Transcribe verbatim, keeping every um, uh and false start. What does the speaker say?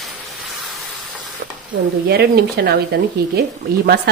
ಒಂದು ಎರಡು ನಿಮಿಷ ನಾವು ಇದನ್ನು ಹೀಗೆ ಈ ಮಸಾಲೆ.